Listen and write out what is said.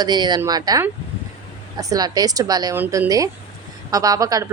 తినేదనమాట. అసలు ఆ టేస్ట్ భలే ఉంటుంది. మా పాప కడుపులో.